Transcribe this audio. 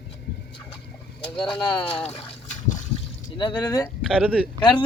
பேர் என்ன? என்ன பேர் இது? கருது. கருது.